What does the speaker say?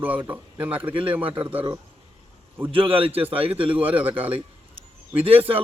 వాగటం. నిన్న అక్కడికి వెళ్ళి ఏం మాట్లాడతారు? ఉద్యోగాలు ఇచ్చే స్థాయికి తెలుగువారు ఎదగాలి, విదేశాల్లో.